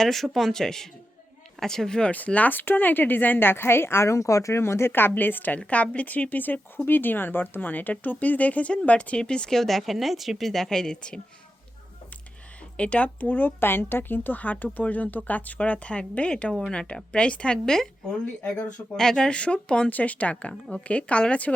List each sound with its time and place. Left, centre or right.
0.0 s speech: centre
2.0 s speech: left
2.5 s a woman's voice: left
5.1 s speech: left
5.5 s speech: left
9.5 s a woman's voice: centre
12.7 s speech: left
13.2 s speech: left
17.7 s speech: centre
19.9 s speech: left